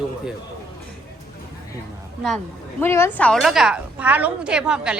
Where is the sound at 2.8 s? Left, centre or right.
Centre.